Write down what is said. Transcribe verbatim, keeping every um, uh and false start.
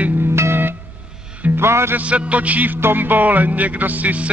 Tváře se točí v tombole, někdo si.